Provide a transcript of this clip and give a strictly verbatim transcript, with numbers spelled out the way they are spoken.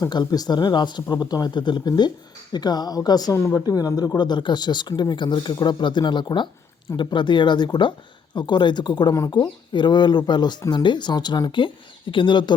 కల్పిస్తారని రాష్ట్ర ప్రభుత్వం అయితే తెలిపింది. ఇక అవకాశం బట్టి మీరందరూ కూడా దరఖాస్తు చేసుకుంటే మీకు అందరికీ కూడా ప్రతి నెల కూడా, అంటే ప్రతి ఏడాది కూడా ఒక్కో రైతుకు కూడా మనకు ఇరవై వేల రూపాయలు వస్తుందండి సంవత్సరానికి. ఇక ఇందులో.